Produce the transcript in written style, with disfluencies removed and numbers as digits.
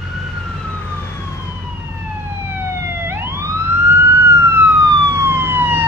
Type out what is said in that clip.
(no speech)